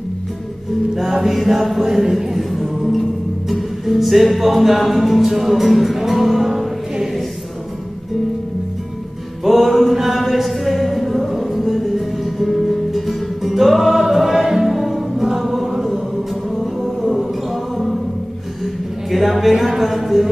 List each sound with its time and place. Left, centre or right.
1.1 s music: centre
1.9 s speech: centre
3.4 s music: centre
9.4 s a sound: centre
10.3 s music: centre
15.4 s chant: centre
16.5 s music: centre
19.0 s a woman's voice: centre